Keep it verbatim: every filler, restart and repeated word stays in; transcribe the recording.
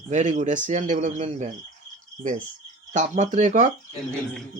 Very good, Asian Development Bank. বেশ, তাপমাত্রা একক? কেলভিন।